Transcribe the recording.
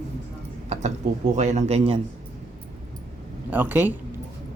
Katagpo po kayo ng ganyan. Okay?